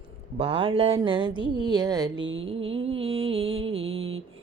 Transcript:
ಬಾಳ ನದಿಯಲಿ.